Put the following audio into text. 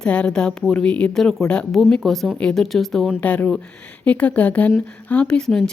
శారద, పూర్వి ఇద్దరు కూడా భూమి కోసం ఎదురు చూస్తూ ఉంటారు. ఇక గగన్ ఆఫీస్ నుంచి.